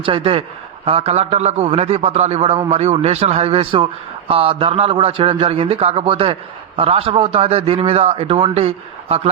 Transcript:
అయితే కలెక్టర్లకు వినతి పత్రాలు ఇవ్వడం మరియు నేషనల్ హైవేస్ ధర్నాలు కూడా చేయడం జరిగింది. కాకపోతే రాష్ట్ర ప్రభుత్వం అయితే దీని మీద ఎటువంటి